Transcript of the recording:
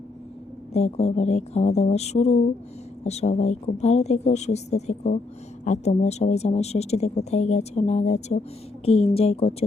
দেখো এবারে খাওয়া দাওয়া শুরু। আর সবাই খুব ভালো থেকো, সুস্থ থেকো। আর তোমরা সবাই জামাই ষষ্ঠীতে কোথায় গেছো না গেছো, কি এনজয় করছো?